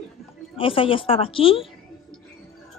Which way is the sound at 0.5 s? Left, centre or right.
Centre.